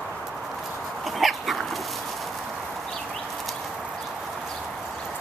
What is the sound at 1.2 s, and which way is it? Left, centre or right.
Dog, centre.